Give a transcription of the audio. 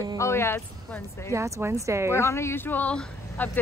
Oh yeah, it's Wednesday. Yeah, it's Wednesday. We're on our usual update.